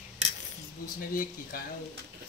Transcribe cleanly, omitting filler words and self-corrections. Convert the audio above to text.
उसने भी एक ही खाया।